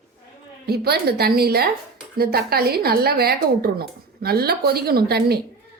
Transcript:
இப்போ இந்த தண்ணியில் இந்த தக்காளி நல்லா வேக விட்டுறணும். நல்லா கொதிக்கணும் தண்ணி.